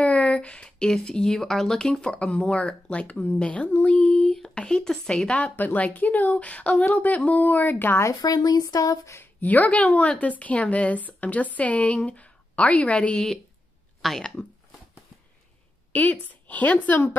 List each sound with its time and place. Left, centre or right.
0.0 s speech: centre
3.8 s a sound: left
4.6 s speech: centre
5.4 s speech: left
8.0 s speech: left
9.2 s a woman's voice: left
14.0 s speech: centre
15.9 s speech: left